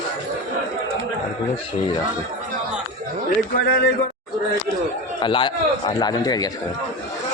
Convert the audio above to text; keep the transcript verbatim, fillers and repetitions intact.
আর সেই আছে। আর লা আর লালন থেকে জিজ্ঞেস করো।